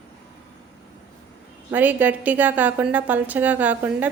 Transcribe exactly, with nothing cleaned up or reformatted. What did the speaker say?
మరీ గట్టిగా కాకుండా పల్చగా కాకుండా.